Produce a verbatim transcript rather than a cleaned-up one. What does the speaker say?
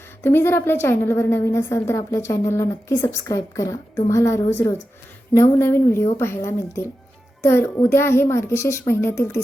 तुम्ही जर आपल्या चॅनलवर नवीन असाल तर आपल्या चॅनलला नक्की सबस्क्राईब करा. तुम्हाला रोज रोज नवनवीन व्हिडिओ पाहायला मिळतील. तर उद्या आहे मार्गशीर्ष महिन्यातील.